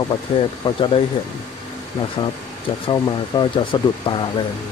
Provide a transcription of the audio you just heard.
ประเทศก็จะได้เห็น นะครับ จะเข้ามาก็จะสะดุดตาเลย